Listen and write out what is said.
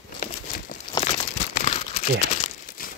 Yeah.